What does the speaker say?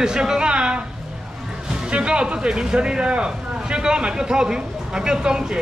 小羹仔啊，小羹有足济名称你知无？小羹仔嘛叫透抽，嘛叫中节。